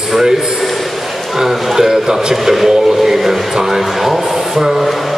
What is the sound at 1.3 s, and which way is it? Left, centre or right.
Speech, centre.